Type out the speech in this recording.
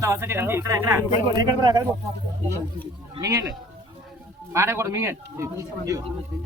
మింగండి, పాడకూడదు, మింగండి.